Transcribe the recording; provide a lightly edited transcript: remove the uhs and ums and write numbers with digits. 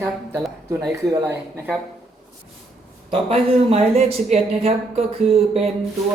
ครับแต่ละตัวไหนคืออะไรนะครับ ต่อไปคือหมายเลข 11 นะครับ ก็คือเป็นตัว